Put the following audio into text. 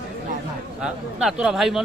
হ্যাঁ? না, তোরা ভাই।